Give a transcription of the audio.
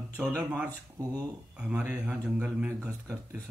14 मार्च को हमारे यहाँ जंगल में गश्त करते